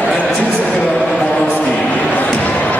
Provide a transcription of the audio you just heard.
And Jessica Morawski.